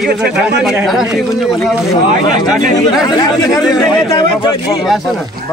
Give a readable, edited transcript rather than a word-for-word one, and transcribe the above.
यो।